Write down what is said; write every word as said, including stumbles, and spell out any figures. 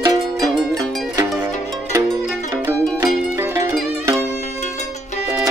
(no speech)